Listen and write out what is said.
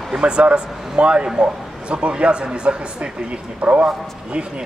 І ми зараз маємо зобов'язані захистити їхні права, їхні.